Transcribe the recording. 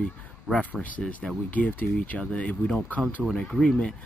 references that we give to each other. If we don't come to an agreement,